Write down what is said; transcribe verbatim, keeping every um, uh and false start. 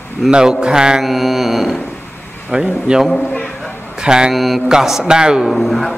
នៅខាងអីញោម ខាងកោះស្ដៅ។